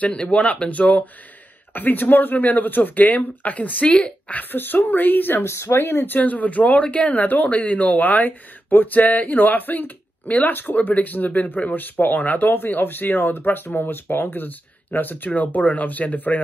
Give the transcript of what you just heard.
It won't happen. So I think tomorrow's going to be another tough game. I can see it. For some reason, I'm swaying in terms of a draw again, and I don't really know why. But, you know, I think my last couple of predictions have been pretty much spot on. I don't think, obviously, you know, the Preston one was spot on because it's, you know, it's a 2-0 Borough and obviously ended 3-0.